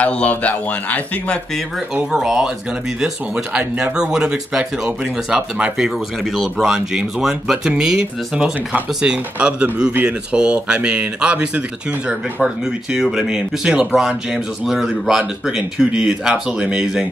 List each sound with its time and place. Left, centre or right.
0.0 s a man's voice: centre
2.1 s speech: centre